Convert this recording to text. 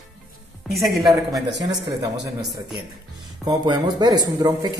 Y seguir las recomendaciones que les damos en nuestra tienda. Como podemos ver, es un dron pequeño.